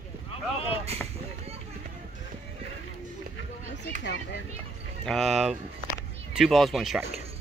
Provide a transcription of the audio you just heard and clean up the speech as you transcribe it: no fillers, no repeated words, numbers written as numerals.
What's the count, Ben? 2 balls, 1 strike.